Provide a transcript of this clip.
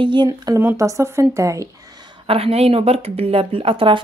نعين المنتصف نتاعي، راح نعينه برك بالاطراف.